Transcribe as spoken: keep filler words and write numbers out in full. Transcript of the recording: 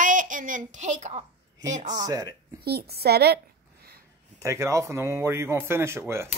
It and then take off. Heat set it. Heat set it. Take it off, and then what are you gonna finish it with?